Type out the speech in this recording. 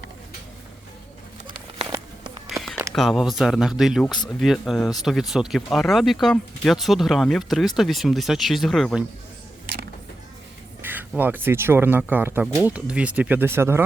Кава в зернах Делюкс 100% арабіка, 500 грамів, 386 гривень. В акції чорна карта Gold 250 грамів.